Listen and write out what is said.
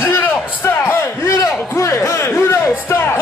You don't stop, you don't quit, you don't stop.